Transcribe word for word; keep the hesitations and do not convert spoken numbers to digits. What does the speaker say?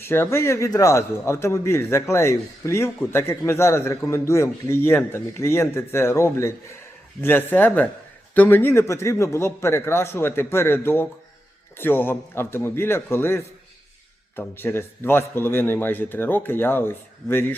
Що аби я відразу автомобіль заклеїв в плівку, так як ми зараз рекомендуємо клієнтам, і клієнти це роблять для себе, то мені не потрібно було б перекрашувати передок цього автомобіля, коли там через два з половиною, майже три роки я ось вирішую.